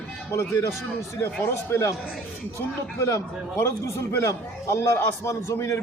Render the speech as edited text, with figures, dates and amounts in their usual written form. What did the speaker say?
বলে যে রাসূল উসিলা ফরজ পেলাম, সুন্নত পেলাম, ফরজ গোসল পেলাম, আল্লাহর আসমান জমিনের।